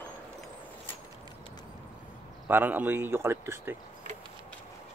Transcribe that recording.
Parang amoy eucalyptus to eh.